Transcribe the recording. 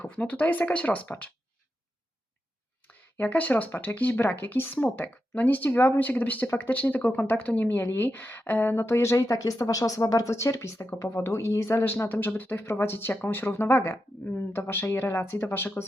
No tutaj jest jakaś rozpacz. Jakaś rozpacz, jakiś brak, jakiś smutek. No nie zdziwiłabym się, gdybyście faktycznie tego kontaktu nie mieli. No to jeżeli tak jest, to wasza osoba bardzo cierpi z tego powodu i jej zależy na tym, żeby tutaj wprowadzić jakąś równowagę do waszej relacji, do waszego